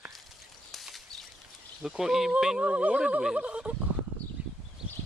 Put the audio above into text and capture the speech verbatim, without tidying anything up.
Look what you've been rewarded with.